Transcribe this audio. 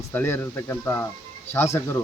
ಸ್ಥಳೀಯರಿರ್ತಕ್ಕಂಥ ಶಾಸಕರು.